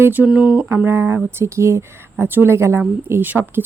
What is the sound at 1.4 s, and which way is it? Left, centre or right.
Speech, right.